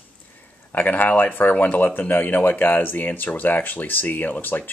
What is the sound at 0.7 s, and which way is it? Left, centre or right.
Speech, left.